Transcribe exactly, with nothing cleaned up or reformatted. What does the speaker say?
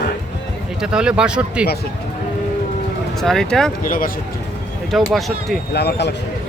এটা তাহলে বাষট্টি। বাষট্টি। আচ্ছা, আর এটা? এটা বাষট্টি। এটাও বাষট্টি। এটা আমার কালেকশন।